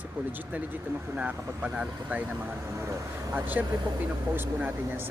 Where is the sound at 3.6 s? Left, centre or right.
Right.